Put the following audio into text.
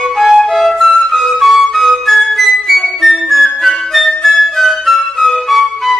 (no speech)